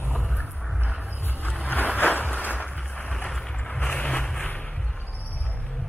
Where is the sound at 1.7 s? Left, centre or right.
Left.